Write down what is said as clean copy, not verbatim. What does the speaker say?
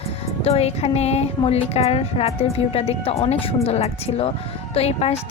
তো এখানে মল্লিকার রাতের ভিউটা দেখতে অনেক সুন্দর লাগছিল। তো এই পাশ।